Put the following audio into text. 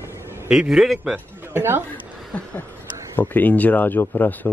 Eyüp yürüyerek mi? No. Okey, incir ağacı operasyonu.